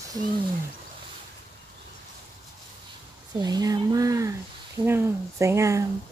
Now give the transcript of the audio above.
สวยงามมากพี่น้อง สวยงาม